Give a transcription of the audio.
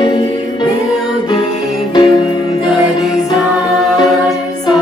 He will give you the desires.